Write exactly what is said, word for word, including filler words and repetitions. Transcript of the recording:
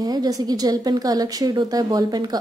हैं, जैसे कि जेल पेन का अलग शेड होता है, बॉल पेन का।